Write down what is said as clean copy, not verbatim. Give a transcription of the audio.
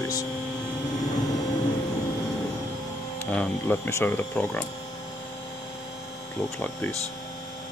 This. And let me show you the program. It looks like this.